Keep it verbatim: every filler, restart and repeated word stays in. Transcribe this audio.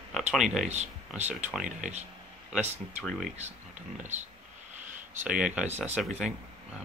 About twenty days. I said twenty days. Less than three weeks I've done this. So yeah, guys, that's everything.